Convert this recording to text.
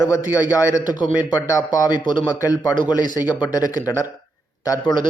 65,000க்கும் மேற்பட்ட அப்பாவி பொதுமக்கள் படுகொலை செய்யப்பட்டிருக்கின்றனர். தற்பொழுது